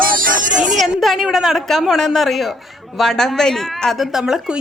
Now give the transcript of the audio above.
ഇനി എന്താണ് ഇവിടെ നടക്കാൻ പോണെന്നറിയോ? വടംവലി. അത് നമ്മളെ.